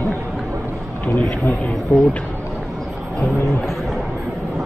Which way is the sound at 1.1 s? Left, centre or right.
Centre.